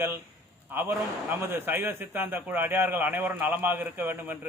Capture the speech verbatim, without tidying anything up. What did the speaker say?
அவரும் நமது சைவ சித்தாந்த குழு அடியார்கள் அனைவரும் நலமாக இருக்க வேண்டும் என்று.